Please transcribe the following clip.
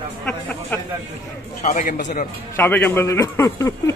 সাবেক অ্যাম্বাসেডর। সাবেক অ্যাম্বাসেডর।